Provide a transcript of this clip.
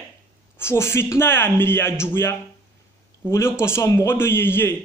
Fo fitina y'a miiriya juguya. O le kosɔn mɔgɔ dɔ ye.